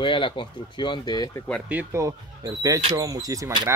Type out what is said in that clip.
Fue a la construcción de este cuartito, el techo. Muchísimas gracias.